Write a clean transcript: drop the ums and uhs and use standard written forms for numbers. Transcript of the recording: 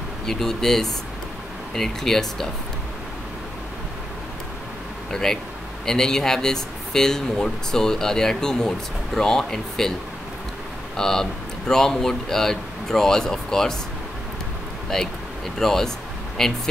You do this and it clears stuff. All right, and then you have this fill mode. So there are two modes, draw and fill. Draw mode draws, of course, like it draws, and